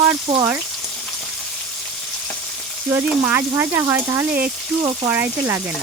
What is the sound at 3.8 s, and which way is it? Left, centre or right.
Frying, right.